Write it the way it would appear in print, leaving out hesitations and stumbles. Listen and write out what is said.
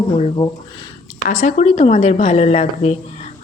বলবো। আশা করি তোমাদের ভালো লাগবে।